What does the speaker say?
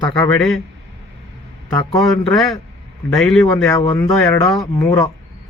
ತಗೋಬೇಡಿ. ತಗೊಂಡ್ರೆ ಡೈಲಿ ಒಂದೋ ಎರಡೋ ಮೂರೋ.